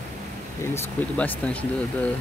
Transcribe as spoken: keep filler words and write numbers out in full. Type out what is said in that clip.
Eles cuidam bastante do, do,